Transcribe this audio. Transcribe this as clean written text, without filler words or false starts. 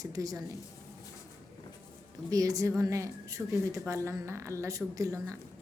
দুইজনে। তো বিয়ের জীবনে সুখী হইতে পারলাম না, আল্লাহ সুখ দিল না।